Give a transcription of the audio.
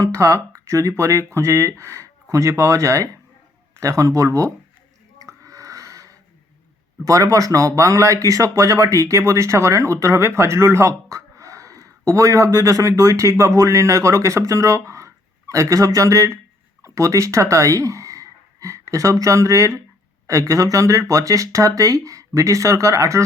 থাক, যদি পরে খুঁজে খুঁজে পাওয়া যায় তখন বলবো। পরের প্রশ্ন, বাংলায় কৃষক প্রজা পার্টি কে প্রতিষ্ঠা করেন? উত্তর হবে ফজলুল হক। উপবিভাগ 2.2 ঠিক বা ভুল নির্ণয় করো। কেশবচন্দ্রের প্রচেষ্টাতেই ব্রিটিশ সরকার 1800